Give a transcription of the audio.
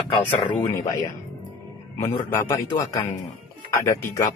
Bakal seru nih Pak ya. Menurut Bapak itu akan ada tiga